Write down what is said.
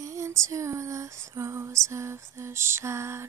Into the throes of the shadow.